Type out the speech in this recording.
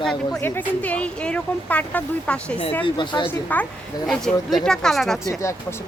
এটা কিন্তু এইরকম পাড়টা দুই পাশে, সেম দুই পাশে পাড়। এই যে দুইটা কালার আছে। এটা এক পাশে।